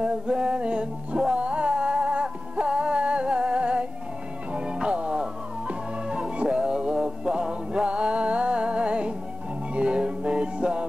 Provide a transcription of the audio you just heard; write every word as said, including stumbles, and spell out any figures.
Living in twilight. Oh, telephone line, give me some.